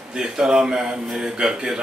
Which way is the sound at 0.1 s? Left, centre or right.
Centre.